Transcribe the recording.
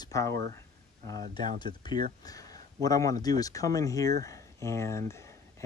Power down to the pier. What I want to do is come in here and